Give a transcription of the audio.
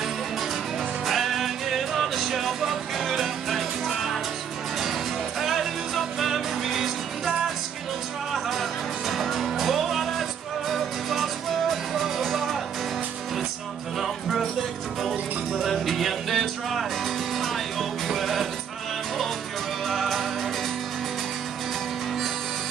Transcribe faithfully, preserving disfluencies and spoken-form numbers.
Hanging on the shelf of good and plenty times. Tattoos of memories and that skin on dry. Oh, that's worth, it was worth all the while. But it's something unpredictable, but in the end it's right. I hope you had the time of your life.